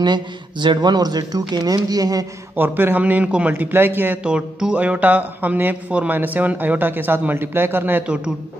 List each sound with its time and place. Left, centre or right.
0.0 s speech: right
2.5 s speech: right
3.5 s speech: right
4.2 s speech: centre; by 8.0 s right